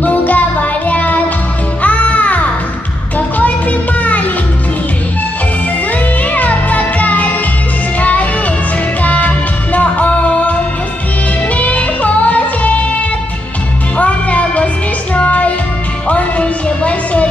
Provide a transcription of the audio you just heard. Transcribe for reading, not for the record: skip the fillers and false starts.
Говорят: ах, какой ты маленький. Злые облака лишь радуют, но он грустить не хочет. Он такой смешной, он уже большой.